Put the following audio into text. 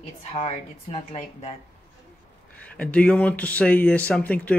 It's hard. It's not like that. And do you want to say something to